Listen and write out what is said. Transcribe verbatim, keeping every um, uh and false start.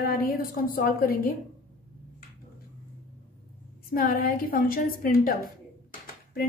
आ रही है तो उसको हम सॉल्व करेंगे। इसमें आ रहा है कि फंक्शन प्रिंटफ।